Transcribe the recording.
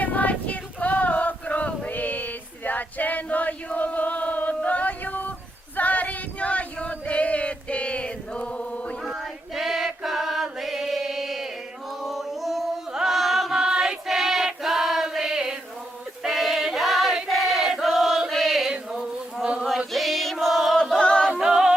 Матінко, крови свяченою водою за рідною дитиною. Ламайте калину, ламайте калину, стеляйте долину, молоді молодому.